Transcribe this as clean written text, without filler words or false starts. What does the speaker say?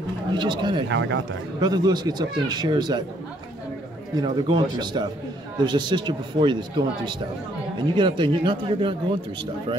You just kind of how I got there. Brother Lewis gets up there and shares that, you know, they're going through stuff. There's a sister before you that's going through stuff. And you get up there, and not that you're not going through stuff, right?